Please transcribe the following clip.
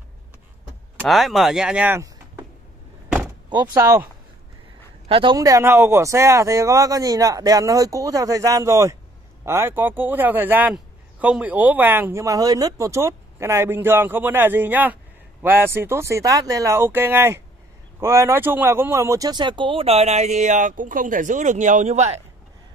Đấy, mở nhẹ nhàng. Cốp sau. Hệ thống đèn hậu của xe thì các bác có nhìn ạ, đèn nó hơi cũ theo thời gian rồi. Đấy, có cũ theo thời gian, không bị ố vàng nhưng mà hơi nứt một chút. Cái này bình thường không vấn đề gì nhá. Và xì tút xì tát lên là ok ngay. Rồi nói chung là cũng là một chiếc xe cũ, đời này thì cũng không thể giữ được nhiều như vậy.